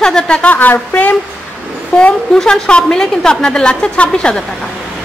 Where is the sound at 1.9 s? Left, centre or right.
Centre.